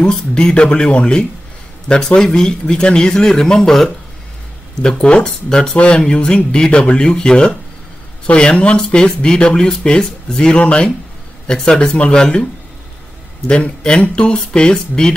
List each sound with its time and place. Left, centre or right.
0.0 s speech: centre
13.5 s speech: centre